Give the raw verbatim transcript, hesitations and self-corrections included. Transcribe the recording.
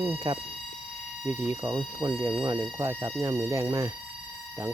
ครับ วิถีของคนเลี้ยงวัวเลี้ยงควายครับย่ามมือแรงมา ดัง